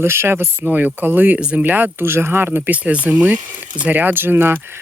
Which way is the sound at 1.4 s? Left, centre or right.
Right.